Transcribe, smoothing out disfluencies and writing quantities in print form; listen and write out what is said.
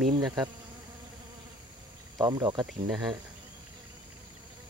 มิมนะครับ ต้อมดอกกระถินนะฮะ